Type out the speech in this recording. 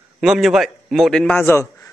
Ngâm như vậy 1 đến 3 giờ.